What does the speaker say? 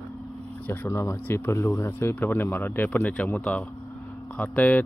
Cov saum no mas txi pawg lug no xwb, ib pliag poj niam mam los de, poj niam tseem mus tom qhov teb.